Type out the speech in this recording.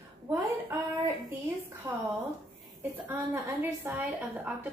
What are these called? It's on the underside of the octopus.